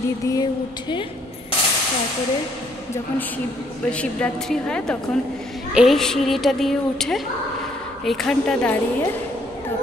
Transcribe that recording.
দিয়ে উঠে তারপরে যখন শিবরাত্রি হয় তখন এই সিঁড়িটা দিয়ে উঠে এখানটা দাঁড়িয়ে।